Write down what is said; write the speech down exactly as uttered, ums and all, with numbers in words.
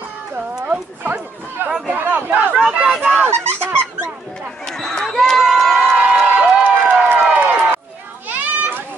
Go Cardinals. Go, go, go, go, go, go! Back, back, back. Yeah!